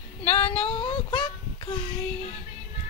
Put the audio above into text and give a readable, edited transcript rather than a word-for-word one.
นอหนูควักไขว่